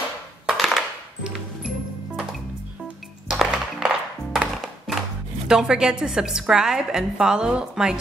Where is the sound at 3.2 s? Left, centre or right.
Centre.